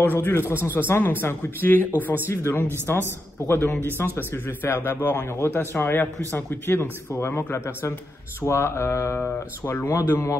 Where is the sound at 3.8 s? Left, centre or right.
Left.